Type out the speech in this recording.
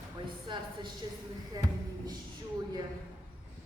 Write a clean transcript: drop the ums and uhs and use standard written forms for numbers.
Ой, серце щось лихе мені віщує.